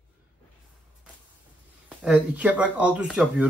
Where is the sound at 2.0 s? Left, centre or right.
Centre.